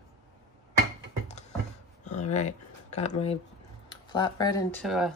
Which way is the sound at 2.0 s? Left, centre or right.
Centre.